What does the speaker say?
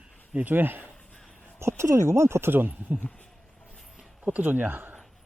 일종의 포토존이구만, 포토존. 포토존이야.